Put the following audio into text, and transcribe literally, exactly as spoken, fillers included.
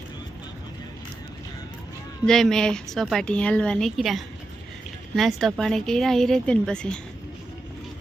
જય મેં સોપાટી હાલવા નીકળ્યા, નાસ્તો પાણી કર્યા એ રીતે ને પછી.